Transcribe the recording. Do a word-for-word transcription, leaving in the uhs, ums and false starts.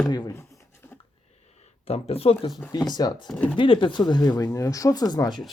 Гривень. Там п'ятсот п'ятсот п'ятдесят, біля п'ятисот гривень. Що це значить?